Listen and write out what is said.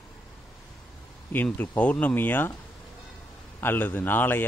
இன்று பௌர்ணமியா அல்லது நாளையா?